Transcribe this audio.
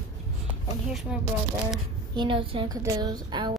And here's my brother. He knows him because it was our.